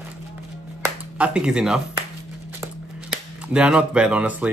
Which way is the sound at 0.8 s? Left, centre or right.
Centre.